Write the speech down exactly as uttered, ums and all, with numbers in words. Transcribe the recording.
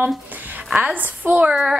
As for